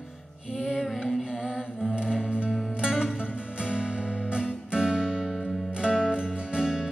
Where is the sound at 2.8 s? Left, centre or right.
Right.